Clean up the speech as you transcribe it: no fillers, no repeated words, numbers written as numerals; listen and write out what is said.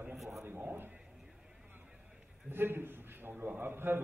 Montre au ras des granges. C'est une souche d'anglo-arabe très.